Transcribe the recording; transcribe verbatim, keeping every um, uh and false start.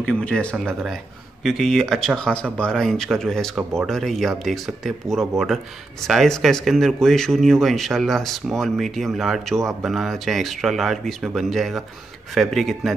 कि मुझे ऐसा लग रहा है, क्योंकि ये अच्छा खासा बारह इंच का जो है इसका बॉर्डर है। ये आप देख सकते हैं पूरा बॉर्डर। साइज़ का इसके अंदर कोई इशू नहीं होगा इंशाल्लाह। Small, medium, large जो आप बनाना चाहें, एक्स्ट्रा लार्ज भी इसमें बन जाएगा। फैब्रिक इतना।